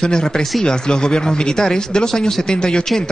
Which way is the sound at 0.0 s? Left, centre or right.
Centre.